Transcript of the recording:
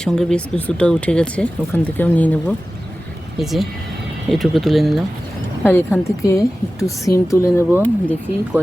সঙ্গে বেশ কিছুটা উঠে গেছে, ওখান থেকেও নিয়ে নেব। এই যে এটুকু তুলে নিলাম। আর এখান থেকে একটু সিম তুলে নেব, দেখি।